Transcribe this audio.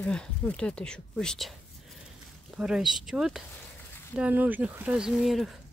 Вот это еще пусть порастет до нужных размеров.